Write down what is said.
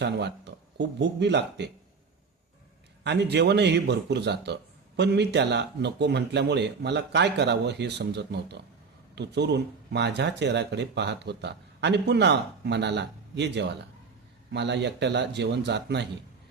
छान वाटतं, खूप भूक बी लागते आणि जेवणही भरपूर जातं. पण मी त्याला नको म्हटल्यामुळे मला काय करावं हे समजत नव्हतं. तो चोरून माझ्या चेहऱ्याकडे पाहत होता आणि पुन्हा म्हणाला, ये जेवायला. मला एकट्याला जेवण जात नाही.